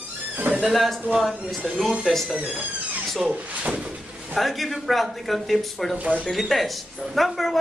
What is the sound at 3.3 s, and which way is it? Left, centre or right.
Speech, right.